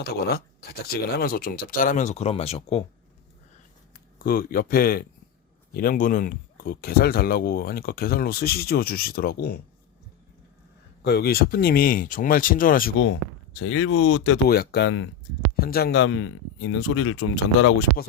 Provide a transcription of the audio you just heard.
하다거나 달짝지근하면서 좀 짭짤하면서 그런 맛이었고, 그 옆에 일행분은 그 게살 달라고 하니까 게살로 스시 지어 주시더라고. 그러니까 여기 셰프님이 정말 친절하시고 제 1부 때도 약간 현장감 있는 소리를 좀 전달하고 싶어서.